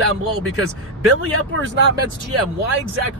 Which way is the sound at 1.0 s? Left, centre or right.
Right.